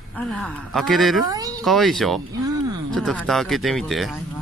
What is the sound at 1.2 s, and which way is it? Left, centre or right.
Speech, centre.